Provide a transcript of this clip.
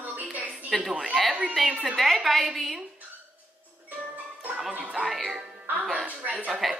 Been doing everything today, baby. I'm gonna be tired, but it's okay.